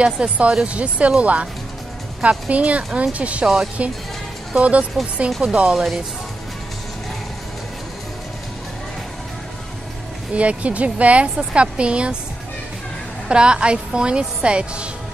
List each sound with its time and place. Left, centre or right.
0.0 s speech: right
2.5 s speech: right
10.3 s speech: right
13.3 s speech: centre